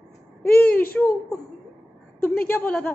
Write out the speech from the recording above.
ईशू, तुमने क्या बोला था?